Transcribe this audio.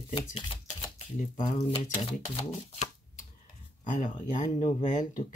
Peut-être il n'est pas honnête avec vous. Alors, il y a une nouvelle de.